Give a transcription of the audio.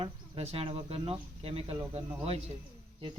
રસાયણ વગરનો, કેમિકલ વગરનો હોય છે, જેથી.